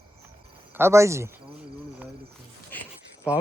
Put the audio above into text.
काय पाहिजे?